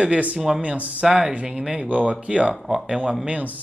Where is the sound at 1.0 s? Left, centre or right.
Centre.